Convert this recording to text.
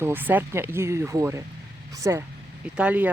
Серпня їдуть в гори. Все, Італія.